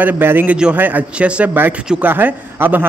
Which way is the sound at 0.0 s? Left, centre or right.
Right.